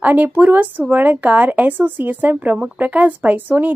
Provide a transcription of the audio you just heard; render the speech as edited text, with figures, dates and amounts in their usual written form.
અને પૂર્વ સુવર્ણકાર એસોસિએશન પ્રમુખ પ્રકાશભાઈ સોની.